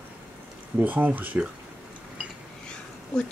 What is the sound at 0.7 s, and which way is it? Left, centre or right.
Speech, right.